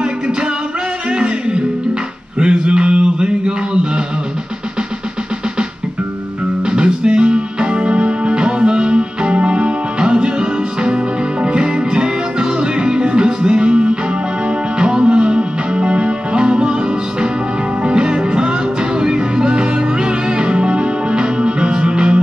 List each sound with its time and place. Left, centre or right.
1.1 s music: right
2.3 s a sound: right
6.6 s music: right